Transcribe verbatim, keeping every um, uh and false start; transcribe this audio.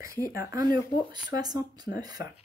Prix à un euro soixante-neuf.